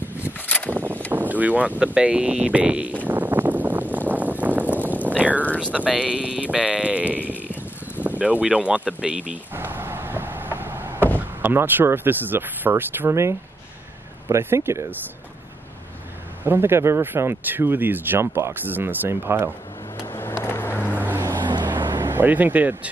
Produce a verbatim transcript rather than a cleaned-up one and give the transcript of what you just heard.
Do we want the baby? There's the baby. No, we don't want the baby. I'm not sure if this is a first for me, but I think it is. I don't think I've ever found two of these jump boxes in the same pile. Why do you think they had two?